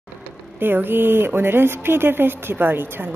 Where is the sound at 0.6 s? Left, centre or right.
Right.